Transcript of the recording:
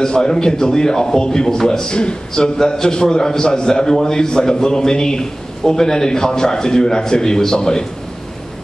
This item can delete it off both people's lists. So that just further emphasizes that every one of these is like a little mini open-ended contract to do an activity with somebody.